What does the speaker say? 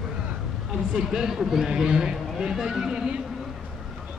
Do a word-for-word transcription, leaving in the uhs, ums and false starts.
अभिषेक गर्ग को बुलाया गया है गेंदबाजी के लिए।